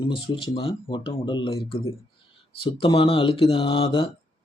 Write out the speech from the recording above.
சூட்சும ஓட்டம் உடலில் இருக்குது. சுத்தமான அழுக்கில்லாத.